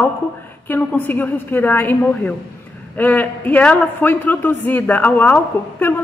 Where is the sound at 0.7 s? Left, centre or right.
Left.